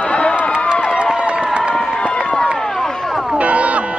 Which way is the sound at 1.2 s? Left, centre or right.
Right.